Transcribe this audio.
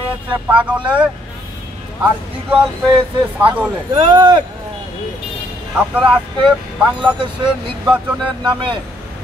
পেয়েছে পাগলে আর ঈগল পেয়েছে ছাগলে। আপনারা আজকে বাংলাদেশের নির্বাচনের নামে